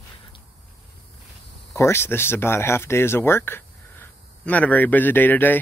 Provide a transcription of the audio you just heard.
Of course, this is about a half day's of work. Not a very busy day today.